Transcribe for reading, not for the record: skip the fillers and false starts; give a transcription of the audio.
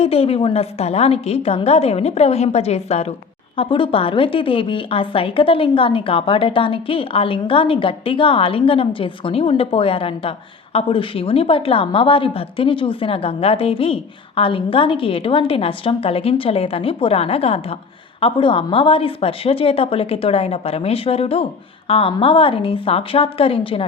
దేవి ఉన్న స్థలానికి గంగాదేవిని ప్రవహింపజేశారు. అప్పుడు పార్వతీదేవి ఆ సైకత లింగాన్ని కాపాడటానికి ఆ లింగాన్ని గట్టిగా ఆలింగనం చేసుకుని ఉండిపోయారంట. అప్పుడు శివుని పట్ల అమ్మవారి భక్తిని చూసిన గంగాదేవి ఆ లింగానికి ఎటువంటి నష్టం కలిగించలేదని పురాణ గాథ. అప్పుడు అమ్మవారి స్పర్శ చేత పులకితుడైన పరమేశ్వరుడు ఆ అమ్మవారిని సాక్షాత్కరించిన.